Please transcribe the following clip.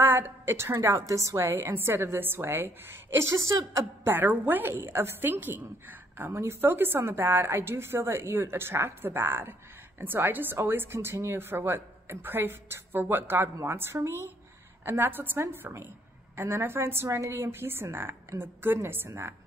It turned out this way instead of this way. It's just a better way of thinking. When you focus on the bad, I do feel that you attract the bad. And so I just always continue for what and pray for what God wants for me. And that's what's meant for me. And then I find serenity and peace in that and the goodness in that.